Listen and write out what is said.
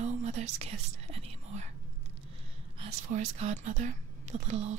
No mother's kiss any more. As for his godmother, the little old